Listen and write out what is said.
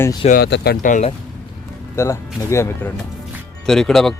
आता कंटाळलाय, चला निघूया मित्रांनो. तर इकडं बघ.